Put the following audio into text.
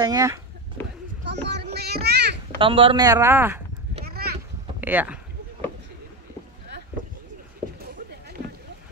Tombor merah. Tombor merah. Merah. Iya.